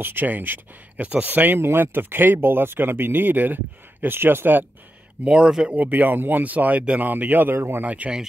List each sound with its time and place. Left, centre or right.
0.0 s speech: right
1.6 s speech: right
5.2 s speech: centre
5.8 s speech: right
7.5 s speech: right
7.8 s speech: right